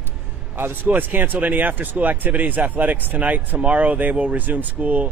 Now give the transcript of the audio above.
The school has canceled any after-school activities, athletics tonight. Tomorrow they will resume school.